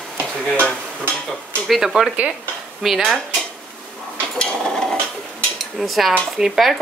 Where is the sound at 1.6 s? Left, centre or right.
Centre.